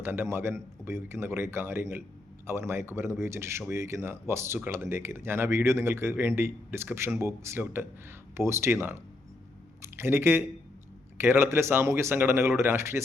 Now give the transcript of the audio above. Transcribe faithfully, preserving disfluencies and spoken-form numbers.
തൻ്റെ മകൻ ഉപയോഗിക്കുന്ന കുറേ കാര്യങ്ങൾ, അവൻ മയക്കുമരുന്ന് ഉപയോഗിച്ചതിന് ശേഷം ഉപയോഗിക്കുന്ന വസ്തുക്കൾ, അതിൻ്റെയൊക്കെ ഇത്. ഞാൻ ആ വീഡിയോ നിങ്ങൾക്ക് വേണ്ടി ഡിസ്ക്രിപ്ഷൻ ബോക്സിലോട്ട് പോസ്റ്റ് ചെയ്യുന്നതാണ്. എനിക്ക് കേരളത്തിലെ സാമൂഹ്യ സംഘടനകളോട്, രാഷ്ട്രീയ